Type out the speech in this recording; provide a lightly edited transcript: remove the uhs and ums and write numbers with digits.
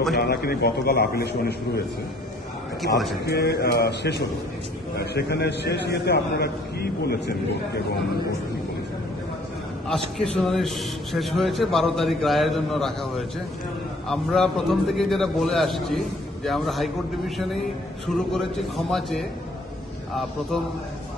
রানাকে নিয়ে গতকাল আপিলের শুনানি শুরু হয়েছে, কি বলেছেন? আজকে শেষ হলো। সেখানে শেষ ইয়েতে আপনারা কি বলেছেন কোর্টকে এবং কোর্ট কি বলেছেন? আজকে শুনানি শেষ হয়েছে, 12 তারিখ রায়ের জন্য রাখা হয়েছে। আমরা প্রথম থেকেই যেটা বলে আসছি যে আমরা হাইকোর্ট ডিভিশনেই শুরু করেছি ক্ষমা চেয়ে। প্রথম।